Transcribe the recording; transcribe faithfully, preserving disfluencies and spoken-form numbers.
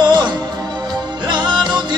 La